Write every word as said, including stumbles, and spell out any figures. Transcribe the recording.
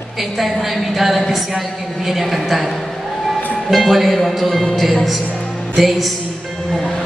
Esta es una invitada especial que viene a cantar un bolero a todos ustedes, Daisy.